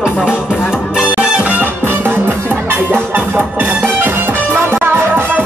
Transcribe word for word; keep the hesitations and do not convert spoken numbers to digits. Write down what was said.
បង។